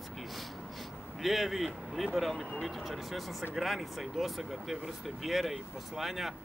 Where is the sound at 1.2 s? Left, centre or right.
Centre.